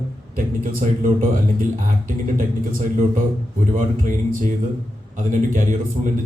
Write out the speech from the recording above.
Technical സൈഡിലോട്ടോ അല്ലെങ്കിൽ ആക്ടിങ്ങിന്റെ technical സൈഡിലോട്ടോ ഒരുപാട് training ചെയ്ത് അതിനൊരു കരിയർ ഫുൾ എന്റെ.